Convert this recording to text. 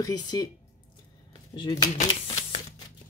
Ici, jeudi 10.